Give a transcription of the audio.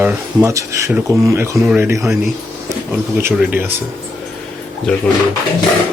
আর মাছ সেরকম এখনও রেডি হয়নি, অল্প কিছু রেডি আছে, যার কারণে।